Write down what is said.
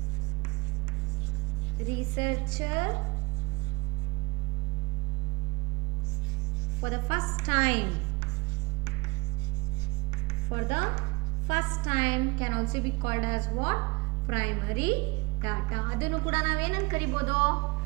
Researcher for the first time. For the first time can also be called as what? Primary data. ಅದನ್ನು ಕೂಡ ನಾವೇನಂತ ಕರಿಬೋದು?